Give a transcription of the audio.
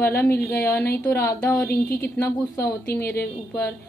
वाला मिल गया, नहीं तो राधा और रिंकी कितना गुस्सा होती मेरे ऊपर।